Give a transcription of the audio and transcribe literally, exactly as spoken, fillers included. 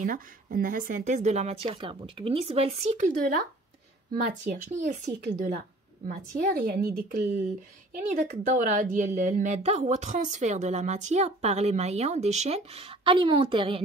انها synthèse de la matière carbonique. بالنسبة لل cycle de la matière، شنو هي ال cycle de la matière؟ يعني ديك ال... يعني داك الدورة ديال المادة، هو transfert de la matière par les maillons des chaînes alimentaires. يعني.